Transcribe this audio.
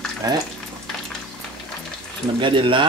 Jan n ap gade l la.